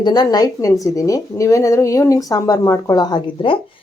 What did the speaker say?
ಇದನ್ನು ನೈಟ್ ನೆನೆಸಿದ್ದೀನಿ. ನೀವೇನಾದರೂ ಈವ್ನಿಂಗ್ ಸಾಂಬಾರು ಮಾಡ್ಕೊಳ್ಳೋ ಹಾಗಿದ್ರೆ.